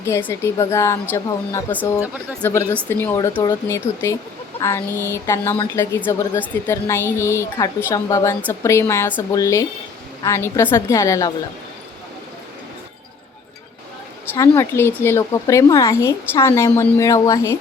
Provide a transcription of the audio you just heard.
घ्यायसाठी बघा आमच्या भाऊंना कसं जबरदस्तीने ओढत ओढत नेत होते आणि त्यांना म्हटलं की जबरदस्ती तर नाही, ही खाटूश्याम बाबांचं प्रेम आहे असं बोलले आणि प्रसाद घ्यायला लावलं. छान वाटले, इथले लोक प्रेमळ आहे, छान आहे, मनमिळाऊ आहे.